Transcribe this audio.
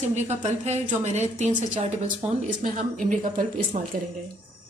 इमली का पल्प है जो मैंने 3 से 4 टेबलस्पून इसमें हम इमली का पल्प इस्तेमाल करेंगे।